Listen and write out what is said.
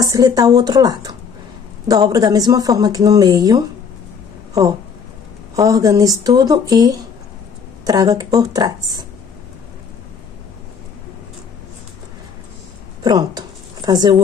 Facilitar o outro lado. Dobro da mesma forma aqui no meio, ó, organizo tudo e trago aqui por trás. Pronto, fazer o